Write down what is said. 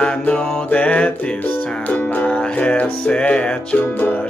I know that this time I have said too much.